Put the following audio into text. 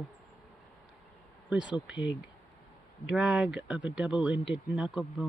Whistlepig. Drag of a double-ended knuckle bone.